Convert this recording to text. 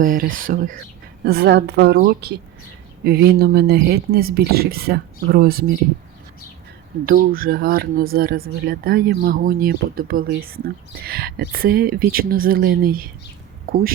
Вересових. За 2 роки він у мене геть не збільшився в розмірі. Дуже гарно зараз виглядає магонія подоболисна. Це вічнозелений кущ.